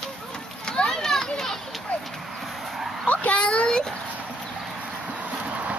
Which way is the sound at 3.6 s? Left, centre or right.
Centre.